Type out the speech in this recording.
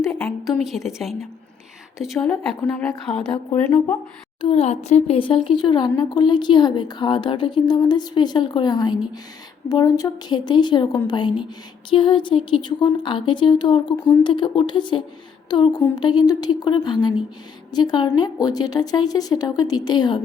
একদমই খেতে চায় না। তো চলো এখন আমরা খাওয়া দাওয়া করে নেবো। তো রাত্রে স্পেশাল কিছু রান্না করলে কী হবে, খাওয়া দাওয়াটা কিন্তু আমাদের স্পেশাল করে হয়নি, বরঞ্চ খেতেই সেরকম পাইনি। কী হয়েছে, কিছুক্ষণ আগে যেহেতু অর্ক ঘুম থেকে উঠেছে, তো ওর ঘুমটা কিন্তু ঠিক করে ভাঙানি, যে কারণে ও যেটা চাইছে সেটা ওকে দিতেই হবে।